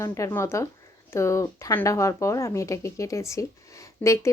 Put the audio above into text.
ঘন্টার মতো। তো ঠান্ডা হওয়ার পর আমি এটাকে কেটেছি। দেখতে।